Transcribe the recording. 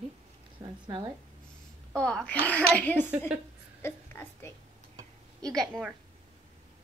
You want to smell it? Oh, God, it's disgusting. You get more.